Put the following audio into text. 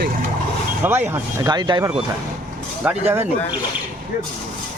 সবাই হাঁটছে। গাড়ির ড্রাইভার কোথায়? গাড়ি যাবেন নি।